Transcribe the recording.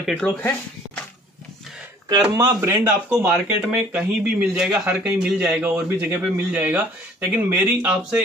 Catalogue है। Karma brand आपको market में कहीं भी मिल जाएगा, हर कहीं मिल जाएगा, और भी जगह पे मिल जाएगा। लेकिन मेरी आपसे